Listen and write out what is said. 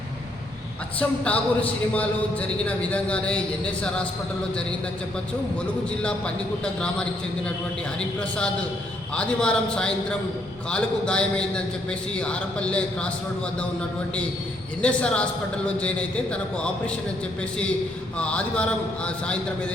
అచ్చం ఠాగూరు సినిమాలో జరిగిన విధంగానే ఎన్ఎస్ఆర్ హాస్పిటల్లో జరిగిందని చెప్పచ్చు. ములుగు జిల్లా పందికుంట గ్రామానికి చెందినటువంటి హరిప్రసాద్ ఆదివారం సాయంత్రం కాలుకు గాయమైందని చెప్పేసి ఆరపల్లె క్రాస్ రోడ్ వద్ద ఉన్నటువంటి ఎన్ఎస్ఆర్ హాస్పిటల్లో జాయిన్ అయితే తనకు ఆపరేషన్ అని చెప్పేసి ఆదివారం సాయంత్రం.